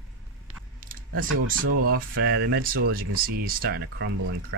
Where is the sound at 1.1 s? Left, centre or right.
Right.